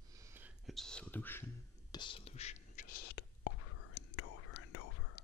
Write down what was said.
It's solution, dissolution, just over and over and over.